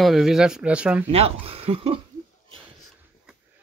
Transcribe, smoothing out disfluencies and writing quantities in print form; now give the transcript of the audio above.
What movie is that's from? No.